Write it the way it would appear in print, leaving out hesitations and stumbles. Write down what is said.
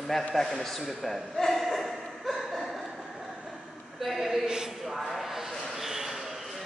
Meth back into Sudafed. But if it gets dry, I get really.